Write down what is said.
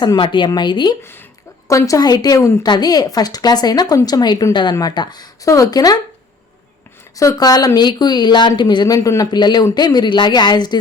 అనమాట ఈ అమ్మాయిది. కొంచెం హైటే ఉంటుంది, ఫస్ట్ క్లాస్ అయినా కొంచెం హైట్ ఉంటుంది అనమాట. సో ఓకేనా. సో ఒకవేళ మీకు ఇలాంటి మెజర్మెంట్ ఉన్న పిల్లలే ఉంటే మీరు ఇలాగే యాజ్ it.